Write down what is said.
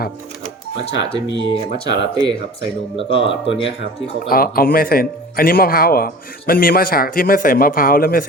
ครับมัทฉะจะมีมัทฉะลาเต้ครับใส่นมแล้วก็ตัวเนี้ยครับที่เขากำลัง เอาไม่ใส่ อันนี้มะพร้าวเหรอ มันมีมัทฉะที่ไม่ใส่มะพร้าวและไม่ใส่